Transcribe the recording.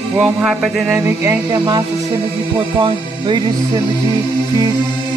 From hyperdynamic anchor master symmetry point radius symmetry field.